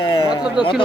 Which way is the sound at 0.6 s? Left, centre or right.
Centre.